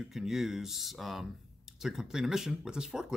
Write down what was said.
You can use to complete a mission with this forklift.